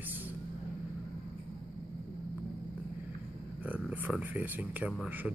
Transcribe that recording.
And the front facing camera should